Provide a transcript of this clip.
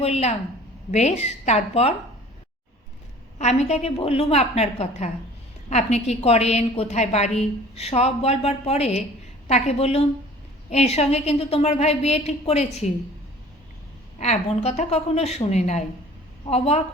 বললাম, বেশ, তারপর? আমি তাকে বললুম আপনার কথা, আপনি কি করেন, কোথায় বাড়ি, সব বলবার পরে তাকে বললুম, এর সঙ্গে কিন্তু তোমার ভাই বিয়ে ঠিক করেছি। এমন কথা কখনো শুনে নাই, অবাক।